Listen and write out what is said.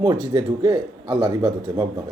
মসজিদে ঢুকে আল্লাহর ইবাদতে মগ্ন হয়ে।